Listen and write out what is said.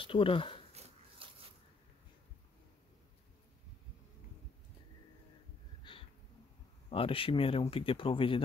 Textură. Are și miere un pic de provizie.